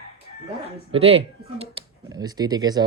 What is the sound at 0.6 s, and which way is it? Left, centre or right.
Speech, right.